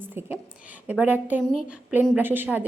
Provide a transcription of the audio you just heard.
থেকে। এবারে একটা এমনি প্লেন ব্রাশের সাহায্যে।